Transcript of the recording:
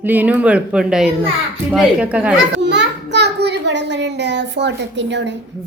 ലീനും വെളുപ്പുണ്ടായിരുന്നു. ബാക്കിയൊക്കെ കണക്ക്. കാക്കൂര് പടം ഉണ്ട് ഫോട്ടത്തിന്റെ അവിടെ.